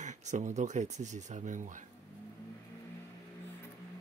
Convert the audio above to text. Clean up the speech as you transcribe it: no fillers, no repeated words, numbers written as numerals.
什么都可以自己在那边玩。